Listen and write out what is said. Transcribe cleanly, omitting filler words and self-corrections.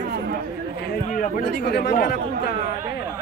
Quando dico che manca una punta.